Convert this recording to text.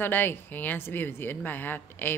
Sau đây, Khánh An sẽ biểu diễn bài hát Em.